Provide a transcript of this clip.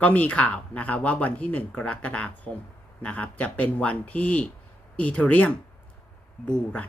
ก็มีข่าวนะครับว่าวันที่ 1 กรกฎาคมนะครับ จะเป็นวันที่ Ethereum bull run.